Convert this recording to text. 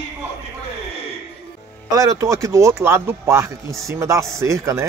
Galera, eu tô aqui do outro lado do parque, aqui em cima da cerca, né?